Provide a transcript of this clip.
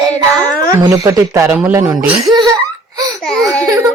మునుపటి తరముల నుండి.